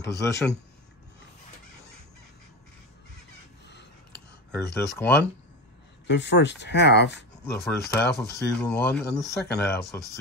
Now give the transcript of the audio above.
Position. There's disc one. The first half. The first half of season one and the second half of